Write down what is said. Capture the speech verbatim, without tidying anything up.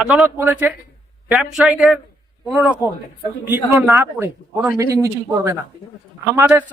আদালত বলেছে ব্যবসায়ীদের কোনো রকম বিঘ্ন না করে কোনো মিটিং মিছিল করবে না। আমাদের।